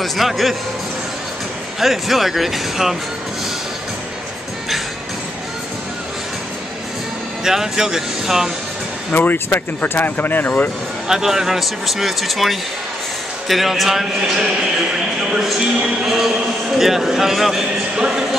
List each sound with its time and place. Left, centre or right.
0.0 s speech: centre
1.8 s speech: centre
7.4 s a man's voice: centre
9.1 s speech: left
11.1 s speech: centre
16.0 s a man's voice: centre